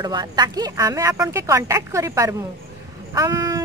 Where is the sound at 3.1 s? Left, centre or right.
Centre.